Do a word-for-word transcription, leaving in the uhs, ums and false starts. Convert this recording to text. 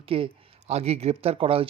কে আগে গ্রেপ্তার করা হয়েছে।